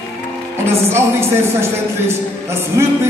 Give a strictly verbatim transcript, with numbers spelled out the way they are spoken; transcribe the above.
Und das ist auch nicht selbstverständlich. Das rührt mich.